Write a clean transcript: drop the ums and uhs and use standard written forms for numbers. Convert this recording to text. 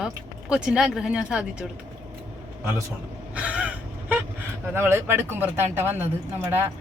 കൊച്ചിന്റെ ആഗ്രഹം ഞാൻ സാധിച്ചു കൊടുത്തു. നല്ല രസമുണ്ട്. അപ്പൊ നമ്മള് വടക്കുംപുറത്താണ് വന്നത്. നമ്മുടെ.